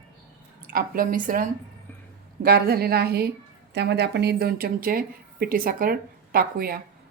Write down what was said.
आपलं मिश्रण गार झालेलं आहे. त्यामध्ये आपण हे 2 चमचे पिठी साखर टाकूया.